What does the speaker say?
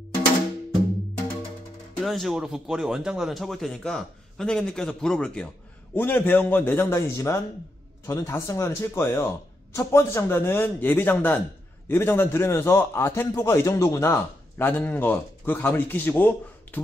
이런 식으로 굿거리 원장단을 쳐볼 테니까 선생님들께서 불어볼게요. 오늘 배운 건 4장단이지만 저는 5장단을 칠 거예요. 첫 번째 장단은 예비장단. 예비장단 들으면서 아, 템포가 이 정도구나 라는 거, 그 감을 익히시고, 두